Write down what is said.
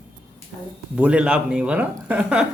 বলে লাভ নেই বলো।